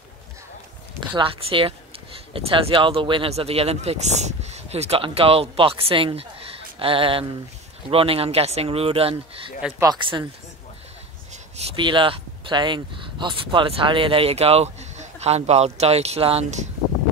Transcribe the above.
Plaques here. It tells you all the winners of the Olympics, who's gotten gold, boxing, running, I'm guessing, Rudern, there's boxing, Spieler playing, oh, Football Italia, there you go, Handball Deutschland.